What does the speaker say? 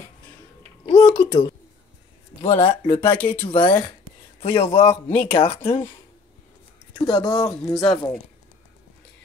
Ou un couteau. Voilà, le paquet est ouvert. Voyons voir mes cartes. Tout d'abord, nous avons